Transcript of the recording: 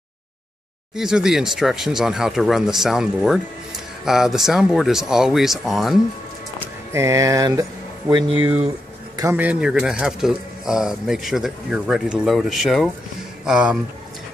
These are the instructions on how to run the soundboard. The soundboard is always on, and when you come in, you're going to have to make sure that you're ready to load a show.